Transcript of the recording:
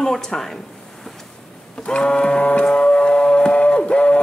More time.